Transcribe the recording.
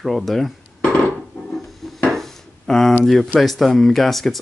Rod there. And you place them gaskets